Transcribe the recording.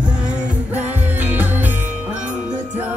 Bang, bang, bang on the door.